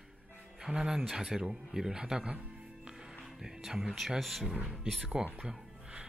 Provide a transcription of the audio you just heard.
편안한 자세로 일을 하다가 잠을 취할 수 있을 것 같고요.